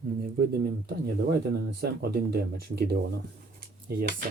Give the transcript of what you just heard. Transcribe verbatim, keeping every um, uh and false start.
Невидимим. Та ні, давайте нанесемо один damage Гідеону. Є.